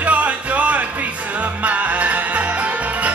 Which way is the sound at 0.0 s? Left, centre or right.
Right.